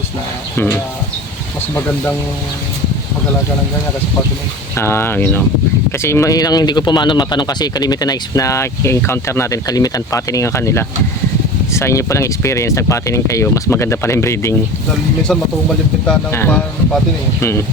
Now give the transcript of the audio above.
Na mas magandang mag-alaga ng ganyan kasi patining. Ah, you know. Kasi ilang hindi ko po maano matanong kasi kalimitan na encounter natin, kalimitan patining ang kanila. Sa inyo palang experience, nagpatining kayo, mas maganda pala yung breeding. Dahil minsan matumal yung bintana ng patining.